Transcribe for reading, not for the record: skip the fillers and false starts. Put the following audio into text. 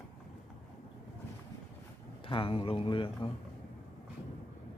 ทางลงเรือเขา